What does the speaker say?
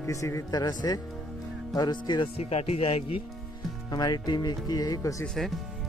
किसी भी तरह से और उसकी रस्सी काटी जाएगी। हमारी टीम की यही कोशिश है।